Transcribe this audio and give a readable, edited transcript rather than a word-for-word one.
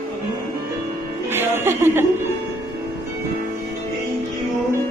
I love you. Thank you.